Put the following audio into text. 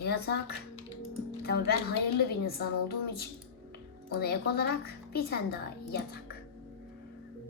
Yatak. Tabii ben hayırlı bir insan olduğum için ona ek olarak bir tane daha yatak.